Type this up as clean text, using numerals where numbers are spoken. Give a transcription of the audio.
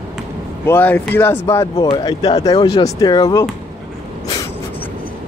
Boy, I feel as bad, boy. I thought I was just terrible.